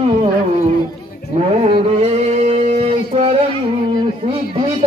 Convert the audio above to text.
Murudeshwaram Siddhi.